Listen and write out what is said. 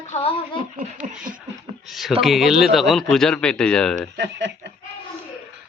খাওয়া হবে। শুকিয়ে গেলে তখন পূজার পেটে যাবে।